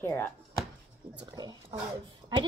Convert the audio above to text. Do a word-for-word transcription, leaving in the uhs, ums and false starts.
Hair up. It's okay. I'll live. I did.